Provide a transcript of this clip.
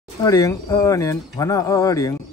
2022年环澳220。